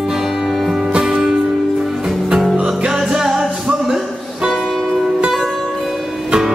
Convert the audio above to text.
Dort galt er als vermisst.